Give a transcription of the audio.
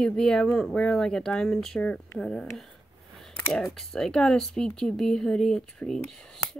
I won't wear like a diamond shirt, but yeah, 'cause I got a SpeedQB hoodie. It's pretty sick.